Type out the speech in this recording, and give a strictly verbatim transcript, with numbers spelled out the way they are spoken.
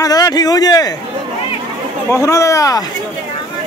ଦାଦା, ଠିକ୍ ହଉଛେ? ପ୍ରଶ୍ନ ଦାଦା।